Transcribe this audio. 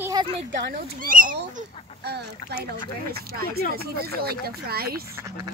He has McDonald's. We all fight over his fries because he doesn't like the fries.